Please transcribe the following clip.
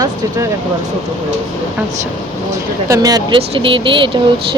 এটা একেবারে ছোট হয়ে গেছে। আচ্ছা, তো আমি অ্যাড্রেসটা দিয়ে দিই। এটা হচ্ছে।